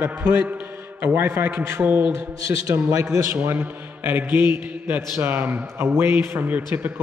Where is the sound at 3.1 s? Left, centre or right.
Right.